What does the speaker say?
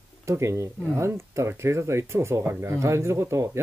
時に、あんたら警察はいつもそうかみたいな感じのことを。